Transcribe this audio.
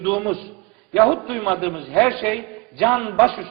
Duyduğumuz yahut duymadığımız her şey can baş